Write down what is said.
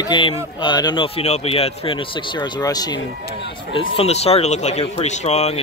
Game, I don't know if you know, but you had 306 yards rushing. From the start, it looked like you were pretty strong.